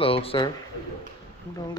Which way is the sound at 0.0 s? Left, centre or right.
Centre.